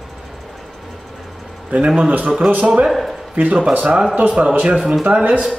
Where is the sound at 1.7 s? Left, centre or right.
Right.